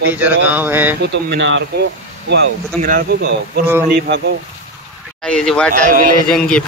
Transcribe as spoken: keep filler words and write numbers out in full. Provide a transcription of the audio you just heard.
Teacher गांव है। कुतुब मीनार को, वाह, कुतुब मीनार को कहो, बुर्ज खलीफा को। What I village.